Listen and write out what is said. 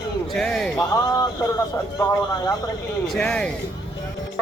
జై. మహాకరుణ సద్భావన యాత్రకి జై.